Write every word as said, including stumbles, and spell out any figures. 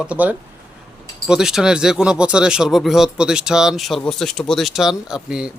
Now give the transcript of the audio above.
করতে পারেন। প্রতিষ্ঠানের যে কোনো প্রচারে সর্ববৃহৎ প্রতিষ্ঠান, সর্বশ্রেষ্ঠ প্রতিষ্ঠান আপনি।